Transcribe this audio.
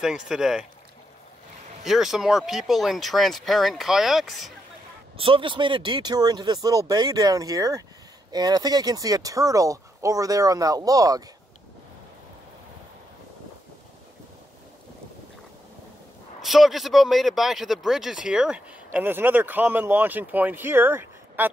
Things today. Here are some more people in transparent kayaks. So I've just made a detour into this little bay down here, and I think I can see a turtle over there on that log. So I've just about made it back to the bridges here, and there's another common launching point here at